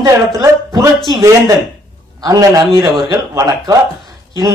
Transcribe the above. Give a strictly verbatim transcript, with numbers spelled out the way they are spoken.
இந்த இடத்துல புரட்சி வேந்தன் அண்ணன் அமீர் அவர்கள் வணக்கம்.